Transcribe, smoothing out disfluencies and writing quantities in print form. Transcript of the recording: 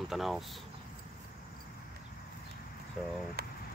Something else. So.